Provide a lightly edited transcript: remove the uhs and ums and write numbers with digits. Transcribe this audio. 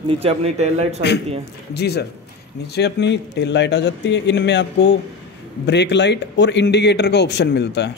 नीचे अपनी tail lights आ जाती हैं। जी सर, नीचे अपनी टेल लाइट आ जाती है। इनमें आपको ब्रेक लाइट और इंडिकेटर का ऑप्शन मिलता है।